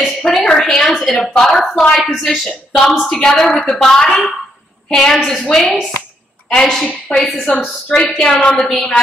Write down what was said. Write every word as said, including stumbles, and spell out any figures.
Is putting her hands in a butterfly position, thumbs together with the body, hands as wings, and she places them straight down on the beam.